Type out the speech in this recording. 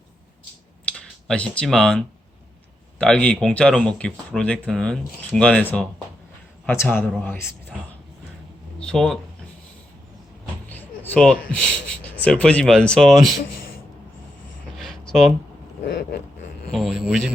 아쉽지만 딸기 공짜로 먹기 프로젝트는 중간에서 하차하도록 하겠습니다. 손, 손, 슬프지만 손, 손, 울지.